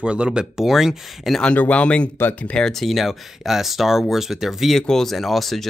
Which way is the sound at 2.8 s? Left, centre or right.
Centre.